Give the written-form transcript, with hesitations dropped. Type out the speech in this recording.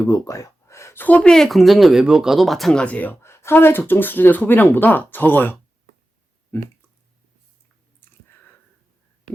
외부 효과예요. 소비의 긍정적 외부 효과도 마찬가지예요. 사회 적정 수준의 소비량보다 적어요.